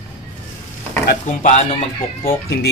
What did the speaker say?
At kung paano magpukpok, hindi.